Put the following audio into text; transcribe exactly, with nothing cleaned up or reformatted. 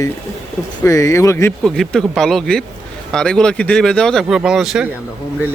এগুলো গ্রিপ, গ্রিপটা খুব ভালো গ্রিপ। আর এগুলো কি ডেলিভারি দেওয়া যায় পুরো বাংলাদেশে? আমরা হোম।